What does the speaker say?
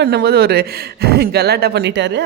பண்ணும்போது ஒரு கலாட்டா பண்ணிட்டாரு.